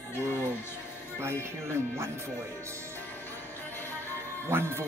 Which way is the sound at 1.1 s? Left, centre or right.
Right.